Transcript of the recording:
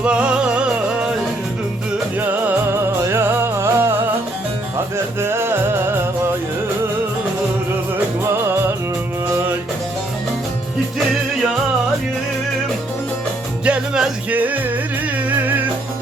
Olaydım dünyaya, kaderde ayrılık varmış. Gitti yarim, gelmez geri.